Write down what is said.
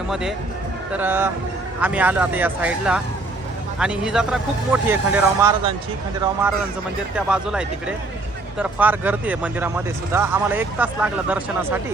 मध्ये. तर आम्ही आलो आता या साईडला आणि ही जत्रा खूप मोठी आहे खंडेराव महाराजांची. खंडेराव महाराजांचं मंदिर त्या बाजूला आहे तिकडे. तर फार गर्दी आहे मंदिरामध्ये सुद्धा. आम्हाला एक तास लागला दर्शनासाठी.